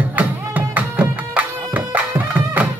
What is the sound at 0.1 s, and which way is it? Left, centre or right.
Music, right.